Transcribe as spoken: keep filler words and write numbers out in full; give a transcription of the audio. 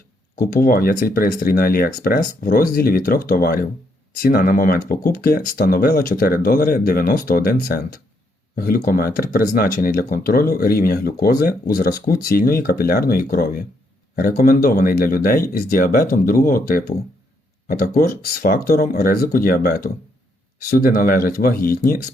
Купував я цей пристрій на AliExpress в розділі від трьох товарів. Ціна на момент покупки становила чотири долари дев'яносто один цент. Глюкометр призначений для контролю рівня глюкози у зразку цільної капілярної крові. Рекомендований для людей з діабетом другого типу, а також з фактором ризику діабету. Сюди належать вагітні з